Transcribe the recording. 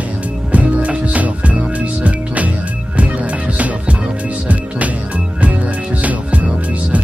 Relax yourself, girl, please settle down. Relax yourself, girl, please settle down. Relax yourself, girl, please settle.